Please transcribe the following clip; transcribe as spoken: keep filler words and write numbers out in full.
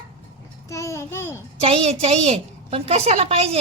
चाहिए, चाहिए. पण कशाला पाहिजे?